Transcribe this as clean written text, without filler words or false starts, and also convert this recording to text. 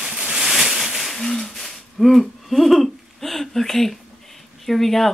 Okay, here we go.